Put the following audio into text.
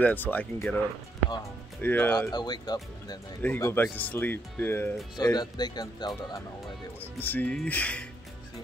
That so I can get up. Oh, Yeah. No, I wake up and then I Then you go back to sleep. Yeah. So that they can tell that I'm already awake. See? See,